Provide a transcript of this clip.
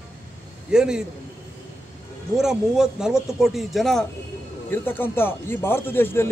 ಏನು 130-40 ಕೋಟಿ ಜನ ಇರತಕ್ಕಂಥ ಈ ಭಾರತ ದೇಶದಲ್ಲಿ.